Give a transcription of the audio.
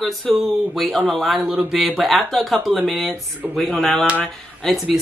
Or two, wait on the line a little bit, but after a couple of minutes waiting on that line, I need to be